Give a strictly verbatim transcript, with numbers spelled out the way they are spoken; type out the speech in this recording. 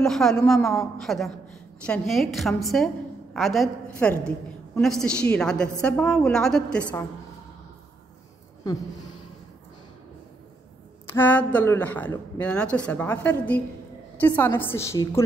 لحاله ما معه حدا، عشان هيك خمسة عدد فردي. ونفس الشيء العدد سبعة والعدد تسعة. هاد ضلوا لحاله، معناته سبعة فردي. تسعة نفس الشيء. كل.